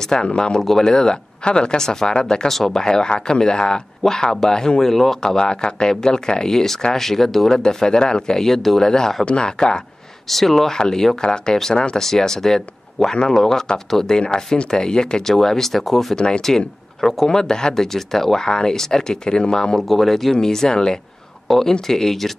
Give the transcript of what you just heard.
Maamul goboleedada. Hadalka safaaradda ka soo baxay waxaa ka mid ahaa: waxaa baahin weyn loo qabaa ka qaybgalka iyo iskaashiga dowladda federaalka iyo dowladaha xubnaha ka ah si loo xalliyo kala qaybsanaanta siyaasadeed, waxna looga qabto dayn cafinta iyo ka jawaabista COVID-19. Xukuumadda hadda jirta waxaanay is arki karin maamul goboleedyo miisaan leh oo intii ay jirta.